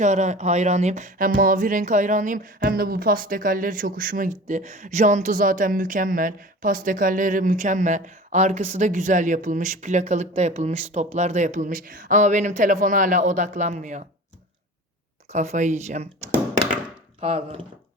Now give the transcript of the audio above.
Hayranıyım. Hem mavi renk hayranıyım hem de bu pas dekalleri çok hoşuma gitti. Jantı zaten mükemmel. Pas dekalleri mükemmel. Arkası da güzel yapılmış. Plakalık da yapılmış. Stoplar da yapılmış. Ama benim telefon hala odaklanmıyor. Kafayı yiyeceğim. Pardon.